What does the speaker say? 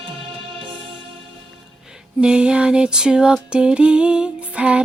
내 안에 추억들이.